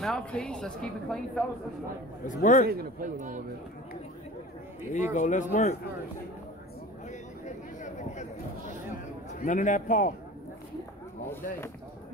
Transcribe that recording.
Mouthpiece. Let's keep it clean, fellas. Let's work. He's gonna play with him a little bit. There you go. Let's work. None of that paw. All day.